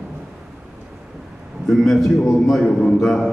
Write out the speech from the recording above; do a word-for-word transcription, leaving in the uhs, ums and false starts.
Ümmeti olma yolunda.